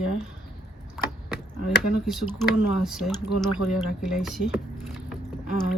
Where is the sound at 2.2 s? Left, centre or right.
Left.